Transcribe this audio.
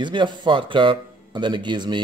Gives me a FATCA, and then it gives me